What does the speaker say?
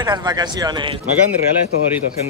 Buenas vacaciones. Me acaban de regalar estos Doritos, gente.